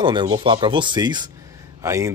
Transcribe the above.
Não, né? Não vou falar pra vocês ainda.